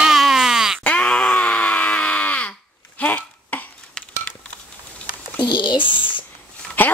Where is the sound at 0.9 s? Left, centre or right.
Centre.